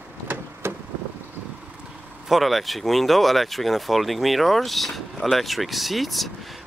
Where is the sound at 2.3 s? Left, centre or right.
Centre.